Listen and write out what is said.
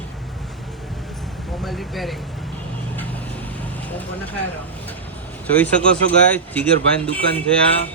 Mobile repairing. Combo નખાય. જોઈ શકો છો ગાઈસ, જીગરભાઈની દુકાન છે આ.